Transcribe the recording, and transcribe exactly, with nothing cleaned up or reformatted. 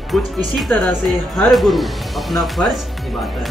कुछ इसी तरह से हर गुरु अपना फर्ज निभाता है।